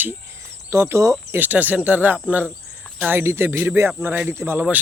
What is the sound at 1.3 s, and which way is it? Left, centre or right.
Speech, right.